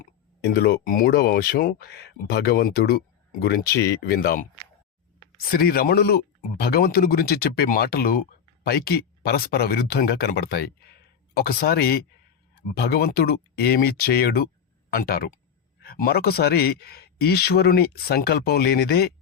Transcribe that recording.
ఇందులో మూడవ అంశం భగవంతుడు గురించి విందాం. శ్రీ రమణులు భగవంతుని గురించి చెప్పే మాటలు పైకి పరస్పర విరుద్ధంగా కనబడతాయి. ఒకసారి భగవంతుడు ఏమీ చేయడు అంటారు. మరొకసారి ఈశ్వరుని సంకల్పం లేనిదే.